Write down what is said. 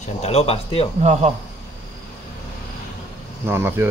Xantalopas, tío. No. No, nació.